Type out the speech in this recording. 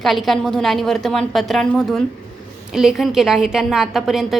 कालिकांमधून आणि वर्तमानपत्रांमधून लेखन केलं आहे. त्यांना आतापर्यंत.